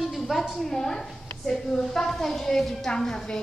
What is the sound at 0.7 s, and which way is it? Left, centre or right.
A woman's voice, centre.